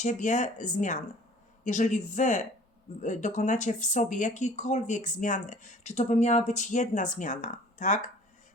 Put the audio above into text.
Siebie zmian. Jeżeli wy dokonacie w sobie jakiejkolwiek zmiany, czy to by miała być jedna zmiana, tak?